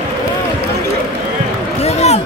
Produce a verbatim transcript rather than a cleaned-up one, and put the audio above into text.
Kevin.